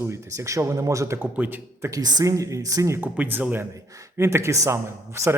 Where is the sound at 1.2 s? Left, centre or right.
Right.